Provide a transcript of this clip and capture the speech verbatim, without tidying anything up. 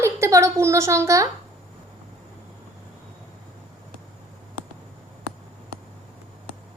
লিখতে পারো পূর্ণ সংখ্যা।